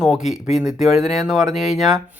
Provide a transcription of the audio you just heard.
നോക്കി. ഇപ്പോൾ ഈ നിത്യവഴുതനയെന്ന് പറഞ്ഞു കഴിഞ്ഞാൽ